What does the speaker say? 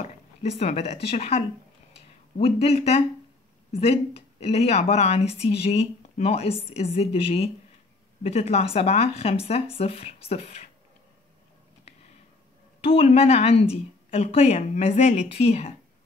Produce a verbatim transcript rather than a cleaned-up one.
لسه ما بدأتش الحل. وال delta Z اللي هي عبارة عن ال C J ناقص ال Z J بتطلع سبعة خمسة صفر صفر. طول ما أنا عندي القيم ما زالت فيها.